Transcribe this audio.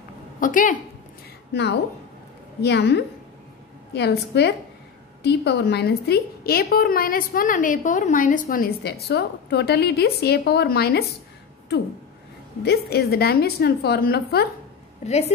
Okay, now M L square T power minus 3, A power minus 1 and A power minus 1 is there. So totally it is A power minus 2. This is the dimensional formula for resistance.